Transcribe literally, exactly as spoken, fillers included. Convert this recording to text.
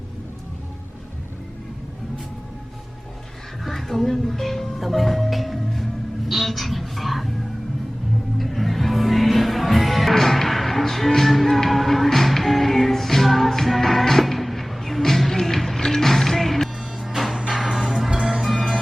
아, 너무 행복해. 너무 행복해. 이 층입니다.